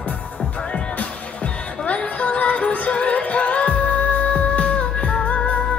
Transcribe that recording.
완성하고 싶어.